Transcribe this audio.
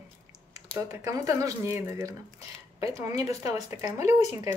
Кто-то, кому-то нужнее, наверное. Поэтому мне досталась такая малюсенькая.